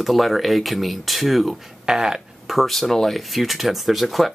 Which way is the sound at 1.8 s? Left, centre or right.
Centre.